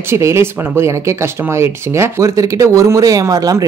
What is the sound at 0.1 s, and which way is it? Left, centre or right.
Speech, right.